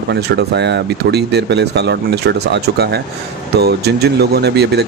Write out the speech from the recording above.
Status आया है, अभी थोड़ी ही देर पहले इसका अलॉटमेंट स्टेटस आ चुका है। तो जिन जिन लोगों ने भी अभी तक